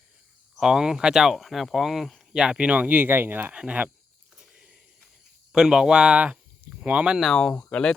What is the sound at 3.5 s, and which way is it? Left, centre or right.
Speech, right.